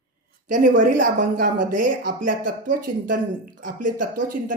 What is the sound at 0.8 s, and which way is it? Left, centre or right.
Speech, right.